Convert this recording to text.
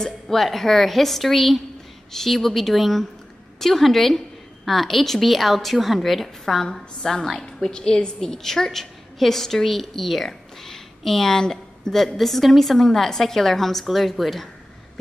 What her history, she will be doing 200, HBL 200 from Sonlight, which is the church history year. And that this is going to be something that secular homeschoolers would be